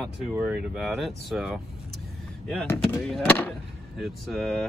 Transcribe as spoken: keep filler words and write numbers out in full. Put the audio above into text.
Not too worried about it. So yeah, there you have it. It's uh.